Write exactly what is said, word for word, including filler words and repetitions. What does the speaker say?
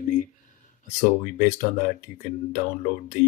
So based on that, you can download the